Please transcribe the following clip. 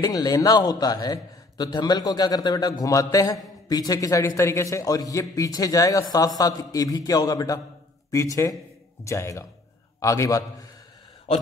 Reading लेना होता है तो थंबनेल को क्या करते हैं बेटा, घुमाते हैं पीछे की साइड इस तरीके से, और ये पीछे जाएगा, साथ साथ ये भी क्या होगा बेटा, पीछे जाएगा। आगे बात। और।